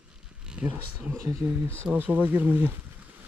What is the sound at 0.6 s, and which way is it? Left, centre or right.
Speech, right.